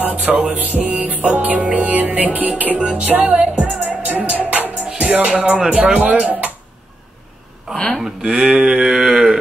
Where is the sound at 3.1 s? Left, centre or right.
Right.